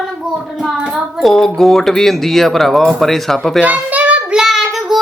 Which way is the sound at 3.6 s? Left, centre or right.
Right.